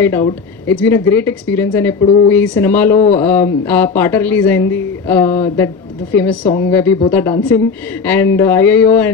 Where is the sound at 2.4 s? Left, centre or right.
Centre.